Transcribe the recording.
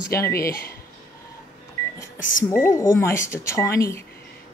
It's going to be a small, almost a tiny